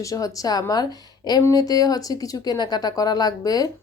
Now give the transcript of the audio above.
হচ্ছে আমার এমনিতে হচ্ছে কিছু কেনাকাটা করা লাগবে।